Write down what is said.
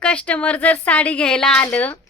Customer जर साडी घ्यायला आलं.